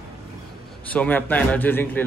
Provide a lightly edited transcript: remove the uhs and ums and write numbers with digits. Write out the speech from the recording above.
सो मैं अपना energy drink ले।